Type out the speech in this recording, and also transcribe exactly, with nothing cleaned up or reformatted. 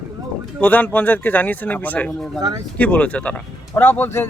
প্রধান পঞ্চায়েতকে জানিয়েছেন এই বিষয়ে? কি বলেছে তারা? ওরা বলছে।